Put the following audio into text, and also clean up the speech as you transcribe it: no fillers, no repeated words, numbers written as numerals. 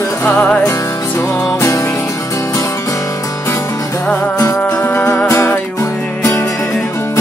I don't mean. I will.